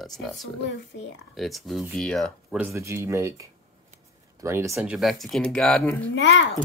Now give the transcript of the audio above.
That's not It's Lugia. It's Lugia. What does the G make? Do I need to send you back to kindergarten? No.